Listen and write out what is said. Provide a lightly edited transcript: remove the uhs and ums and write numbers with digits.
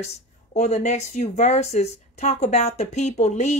Or the next few verses talk about the people leaving.